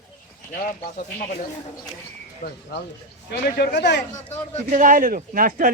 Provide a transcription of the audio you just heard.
तिकडे जायला तो नाश्ता.